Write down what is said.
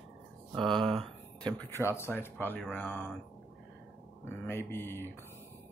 Temperature outside is probably around maybe